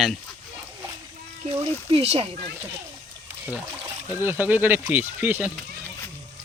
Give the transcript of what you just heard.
केवढी फिश आहे आमच्याकडे. सगळीकडे फिश फिश.